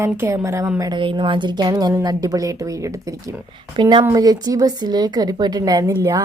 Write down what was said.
ഞാൻ ക്യാമറ അമ്മയുടെ കയ്യിൽ നിന്ന് വാങ്ങിച്ചിരിക്കുകയാണ്. ഞാൻ ഇന്ന് അടിപൊളിയായിട്ട് വീഡിയോ എടുത്തിരിക്കുന്നു. പിന്നെ അമ്മ ചേച്ചി ബസ്സിൽ കയറി പോയിട്ടുണ്ടായിരുന്നില്ല.